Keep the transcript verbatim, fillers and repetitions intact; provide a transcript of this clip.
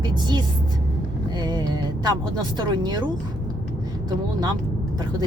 Під'їзд, е, там односторонній рух, тому нам приходиться.